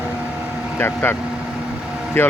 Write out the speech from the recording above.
จากตัก เที่ยว